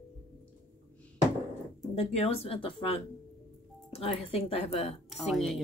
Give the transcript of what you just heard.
The girls at the front, I think they have a thingy.